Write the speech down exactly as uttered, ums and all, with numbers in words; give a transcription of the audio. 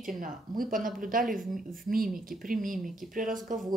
Мы понаблюдали в, в мимике, при мимике, при разговоре.